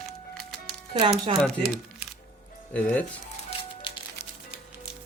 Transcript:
Krem şanti. Şanti. Evet.